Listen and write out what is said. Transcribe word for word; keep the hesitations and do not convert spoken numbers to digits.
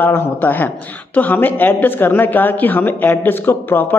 कारण होता है। तो हमें एड्रेस करना क्या है कि हमें एड्रेस को प्रॉपर।